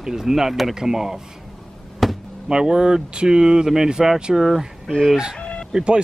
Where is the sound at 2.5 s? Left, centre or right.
Centre.